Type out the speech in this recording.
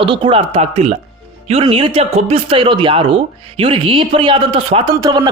ಅದು ಕೂಡ ಅರ್ಥ ಆಗ್ತಿಲ್ಲ. ಇವ್ರನ್ನ ಈ ರೀತಿಯಾಗಿ ಕೊಬ್ಬಿಸ್ತಾ ಇರೋದು ಯಾರು? ಇವ್ರಿಗೆ ಈ ಪರಿಯಾದಂಥ ಸ್ವಾತಂತ್ರ್ಯವನ್ನ